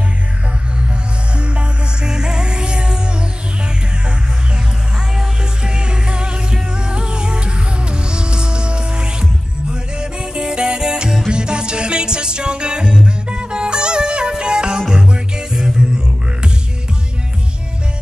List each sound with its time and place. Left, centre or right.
1.4 s music: right
5.1 s music: centre
15.8 s a sound: right